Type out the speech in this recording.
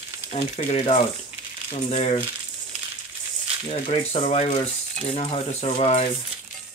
and figure it out from there. They are great survivors. They know how to survive.